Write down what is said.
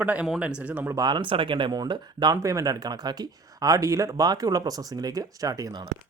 Amount അനുസരിച്ച് നമ്മൾ balance അടയ്ക്കേണ്ട amount down payment ആയിട്ട് കണക്കാക്കി ആ ഡീലർ ബാക്കിയുള്ള പ്രോസസ്സിങ്ങിലേക്ക് സ്റ്റാർട്ട് ചെയ്യുന്നതാണ്.